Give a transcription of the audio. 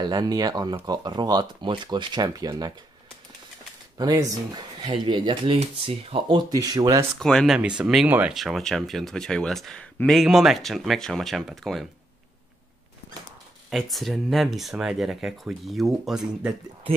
Lennie annak a rohadt mocskos championnek. Na nézzünk, 1v1-et, léci. Ha ott is jó lesz, komolyan nem hiszem. Még ma megcsinálom a championt, hogyha jó lesz. Még ma megcsinálom a champet, komolyan. Egyszerűen nem hiszem el, gyerekek, hogy jó az de.